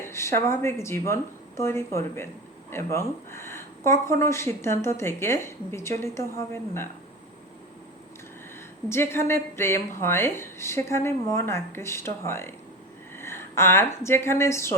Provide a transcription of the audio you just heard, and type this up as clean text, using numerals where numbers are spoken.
স্বাভাবিক জীবন তৈরি করবেন এবং কখনো সিদ্ধান্ত থেকে বিচলিত হবেন না। যেখানে প্রেম হয় সেখানে মন আকৃষ্ট হয়, আর যেখানে